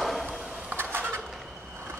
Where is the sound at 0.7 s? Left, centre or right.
Right.